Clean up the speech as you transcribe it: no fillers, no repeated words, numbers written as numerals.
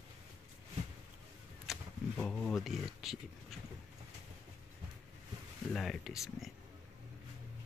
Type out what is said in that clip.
बहुत ही अच्छी खुशबू लाइट इसमें।